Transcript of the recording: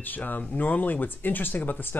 Normally what's interesting about the